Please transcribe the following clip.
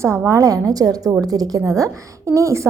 സവാളയാണ് ചേർത്ത് കൊടുത്തിരിക്കുന്നത്. ഇനി.